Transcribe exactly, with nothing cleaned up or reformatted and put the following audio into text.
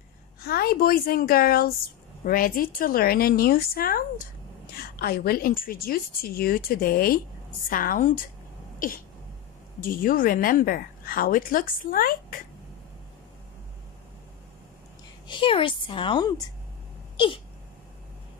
Hi boys and girls, ready to learn a new sound? I will introduce to you today sound E. Do you remember how it looks like? Here is sound E.